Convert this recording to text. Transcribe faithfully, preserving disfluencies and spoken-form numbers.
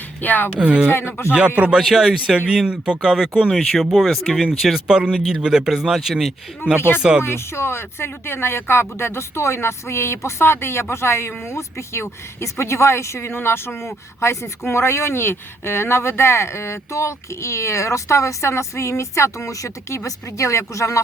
Я, звичайно, бажаю Я йому успіхів. пробачаюся, він поки виконуючий обов'язки, він через пару неділь буде призначений на Ну, я посаду. думаю, що це людина, яка буде достойна своєї посади. Я бажаю йому успіхів і сподіваюся, що він у нашому Гайсинському районі е, наведе е, толк і розставить все на свої місця, тому що такий безпреділ, як уже в